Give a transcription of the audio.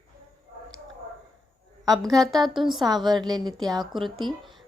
अपघातातून सावरलेली ती आकृती.